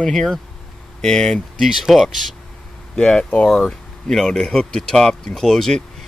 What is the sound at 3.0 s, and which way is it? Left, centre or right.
Speech, left.